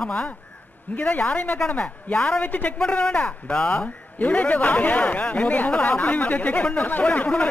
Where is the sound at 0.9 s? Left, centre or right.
Left.